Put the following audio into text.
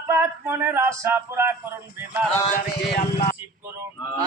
পাক মনের আশা পুরা করুন, বেমার আজারকে আল্লাহ করুন।